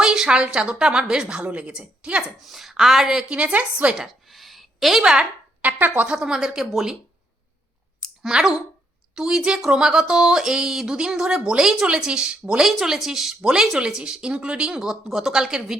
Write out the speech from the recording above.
ওই শাল চাদরটা আমার বেশ ভালো লেগেছে, ঠিক আছে। আর কিনেছে সোয়েটার। এইবার একটা কথা তোমাদেরকে বলি, মারু, তুই যে ক্রমাগত এই দুদিন ধরে বলেই চলেছিস, বলেই চলেছিস, বলেই চলেছিস, ইনক্লুডিং গতকালকের।